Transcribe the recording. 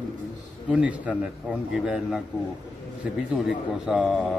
Tunnistan, et ongi veel nagu see pidulik osa.